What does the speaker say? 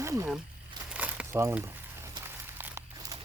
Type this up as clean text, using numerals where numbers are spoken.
ามงาม สองกันบ่